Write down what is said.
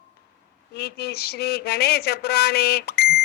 इति श्री गणेशपुराणे.